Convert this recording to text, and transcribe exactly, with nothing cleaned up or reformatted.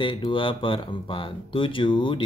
dua per empat. tujuh.